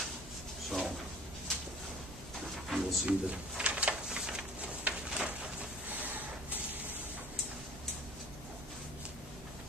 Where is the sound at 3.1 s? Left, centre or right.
Centre.